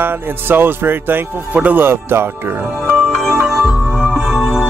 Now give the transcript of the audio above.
And soul is very thankful for the Love Doctor.